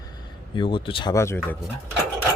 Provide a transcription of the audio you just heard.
요것도 잡아줘야 되고.